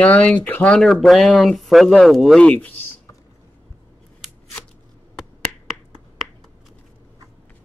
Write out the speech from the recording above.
Connor Brown for the Leafs.